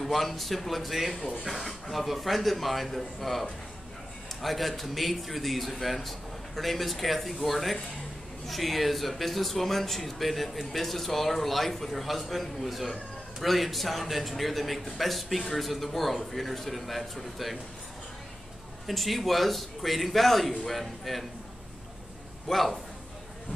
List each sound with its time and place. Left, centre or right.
0.0 s speech: centre
1.1 s speech: right
1.4 s speech: centre
18.9 s speech: centre
22.5 s speech: centre